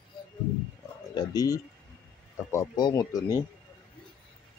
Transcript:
Jadi apo-apo motor ni.